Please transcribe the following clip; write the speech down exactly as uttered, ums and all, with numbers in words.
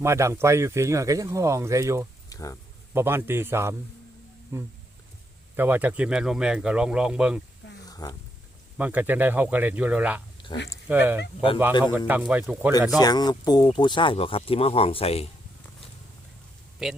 มาดังไฟอยู่เสียงอยู่นั่นก็ยังห้องใส่อยู่ ครับ ประมาณตีสามอืมแต่ว่าจะกี่แมนบ่แมนก็ลองลองเบิ่ง ครับ มันก็จะได้เฮาก็เล่นอยู่แล้วล่ะ ครับ เออความหวังเฮาก็ตั้งไว้ทุกคน เป็น ละเนาะ เสียงปูผู้ชายบ่ครับ ที่มาห้องใส่ เป็น